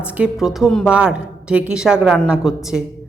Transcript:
আজকে প্রথমবার ঢেঁকি শাক রান্না করছে।